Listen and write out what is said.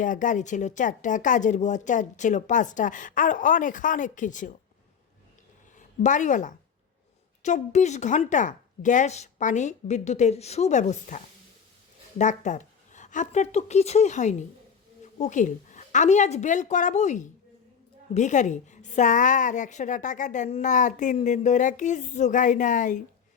গাড়ি ছিল চারটা, কাজের বুয়া চার ছিল পাঁচটা, আর অনেক অনেক কিছু। বাড়িওয়ালা, 24 ঘন্টা গ্যাস, পানি, বিদ্যুতের সুব্যবস্থা। ডাক্তার, আপনার তো কিছুই হয়নি। উকিল, আমি আজ বেল করাবই। ভিখারি, স্যার 100টা টাকা দেন না, 3 দিন ধরে কিচ্ছু খাই নাই।